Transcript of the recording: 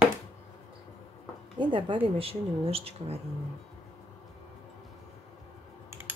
И добавим еще немножечко варенья.